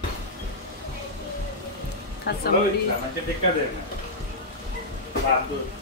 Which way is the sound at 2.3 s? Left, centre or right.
Left.